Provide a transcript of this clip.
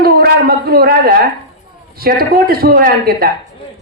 ಊರಾಗ ಮಗ್ಳು ಊರಾಗ ಶತಕೋಟಿ ಸೂರ್ಯ ಅಂತಿದ್ದ.